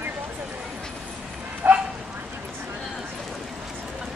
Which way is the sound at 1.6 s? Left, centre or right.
Right.